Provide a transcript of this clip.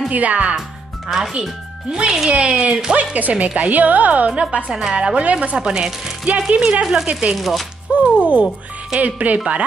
Cantidad. Aquí. Muy bien. ¡Uy, que se me cayó! No pasa nada, la volvemos a poner. Y aquí mirad lo que tengo. El preparado.